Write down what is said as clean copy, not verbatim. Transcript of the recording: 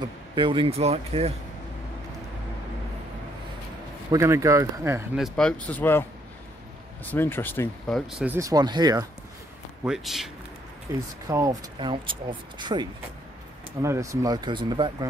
The building's like here. We're going to go, yeah, and there's boats as well. There's some interesting boats. There's this one here, which is carved out of a tree. I know there's some locos in the background.